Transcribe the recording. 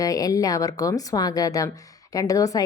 എല്ലാവർക്കും സ്വാഗതം. 2 ദിവസമായി.